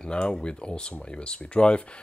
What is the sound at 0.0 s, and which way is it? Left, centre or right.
Speech, centre.